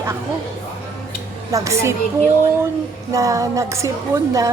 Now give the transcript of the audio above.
Ako. Nagsipon na, nagsipon na.